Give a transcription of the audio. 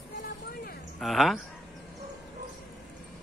Ajá.